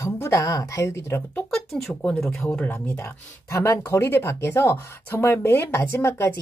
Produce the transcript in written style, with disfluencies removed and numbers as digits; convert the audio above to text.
전부 다 다육이들하고 똑같은 조건으로 겨울을 납니다. 다만 거리대 밖에서 정말 맨 마지막까지.